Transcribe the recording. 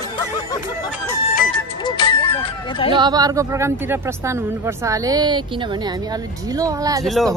ल अब अर्को प्रोग्रामतिर प्रस्थान हुनुपर्छ अहिले, किनभने हामी अलिक ढिलो होला जस्तो।